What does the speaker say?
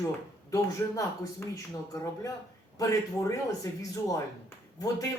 Довжина космічного корабля перетворилася візуально в один.